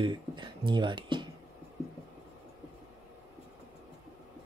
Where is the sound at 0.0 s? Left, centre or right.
Centre.